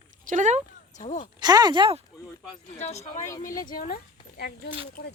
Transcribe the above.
চলে যাও। যাবো? হ্যাঁ যাও। যাও, সবাই মিলে যেও না, একজন করে।